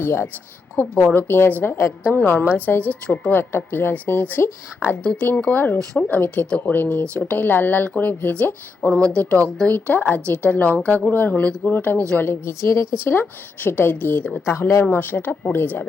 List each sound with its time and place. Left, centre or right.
0.0 s a woman's voice: left
5.0 s a woman's voice: centre